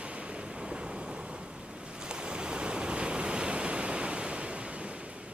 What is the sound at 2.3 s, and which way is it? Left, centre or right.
Waves, right.